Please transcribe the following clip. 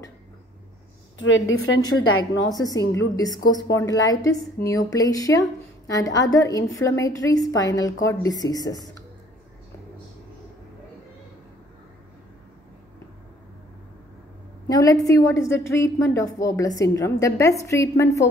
Differential diagnosis include discospondylitis, neoplasia, and other inflammatory spinal cord diseases. Now let's see what is the treatment of Wobbler syndrome. The best treatment for